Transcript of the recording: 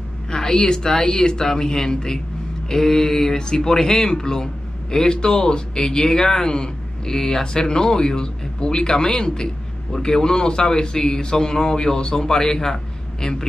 Ahí está, mi gente. Si por ejemplo estos llegan a ser novios públicamente, porque uno no sabe si son novios o son pareja en